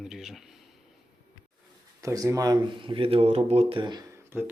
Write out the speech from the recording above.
Ріже. Так, знімаємо відео роботи.